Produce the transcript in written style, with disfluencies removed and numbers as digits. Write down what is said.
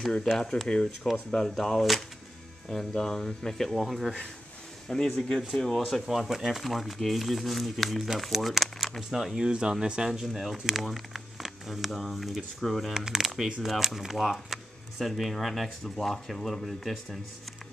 Your adapter here, which costs about $1, and make it longer. And these are good too. Also, if you want to put aftermarket gauges in, you can use that port. It's not used on this engine, the LT1. And you can screw it in and space it out from the block. Instead of being right next to the block, you have a little bit of distance.